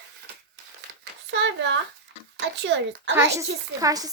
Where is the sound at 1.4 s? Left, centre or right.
Right.